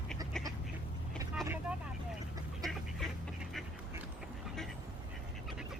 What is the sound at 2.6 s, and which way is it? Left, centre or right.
Duck, centre.